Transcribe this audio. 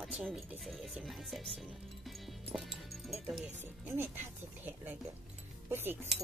我清理的時候也是蠻小心的，呢度也是，因為它是鐵來嘅，不是。